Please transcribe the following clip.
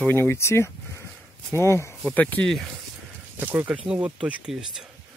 Не уйти. Ну, вот такое количество. Ну, вот точка есть.